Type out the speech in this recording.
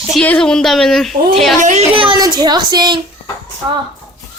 뒤에서 본다면은 대학 열공하는 대학생. 아.